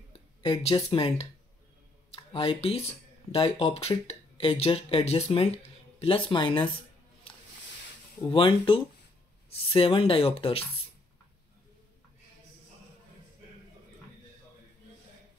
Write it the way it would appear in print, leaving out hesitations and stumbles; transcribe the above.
Adjustment. Eyepiece dioptric adjustment plus minus 1 to 7 diopters.